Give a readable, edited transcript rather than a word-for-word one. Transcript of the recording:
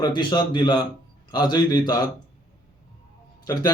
प्रतिसाद दिला, आजही देतात. तर त्या.